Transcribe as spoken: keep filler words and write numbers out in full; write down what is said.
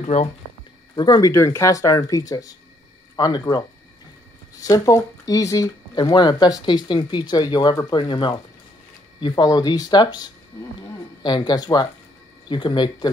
Grill. We're going to be doing cast iron pizzas on the grill. Simple, easy, and one of the best tasting pizza you'll ever put in your mouth. You follow these steps, Mm-hmm. and guess what? You can make